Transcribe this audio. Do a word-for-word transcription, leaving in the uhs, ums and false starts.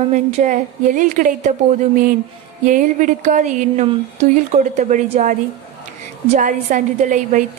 என்ற எழில் கிடைத்த போதுமேன் எயில் விடுக்காது இன்னும் துயில் கொடுத்தபடி ஜாதி. ஜாதி சான்றிதழை வைத்து.